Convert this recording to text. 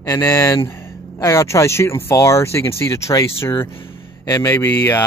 And then I'll try to shoot them far so you can see the tracer and maybe